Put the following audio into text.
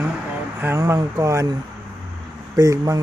หางมังกร ปีกมัง